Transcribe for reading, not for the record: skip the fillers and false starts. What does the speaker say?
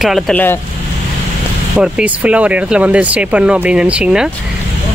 குற்றாலத்தில் ஒரு பீஸ்ஃபுல்லாக ஒரு இடத்துல வந்து ஸ்டே பண்ணணும் அப்படின்னு நினச்சிங்கன்னா.